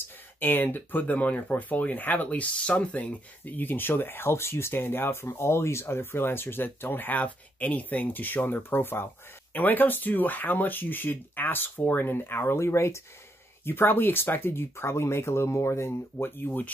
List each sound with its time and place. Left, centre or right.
0.4 s speech: left
13.7 s speech: left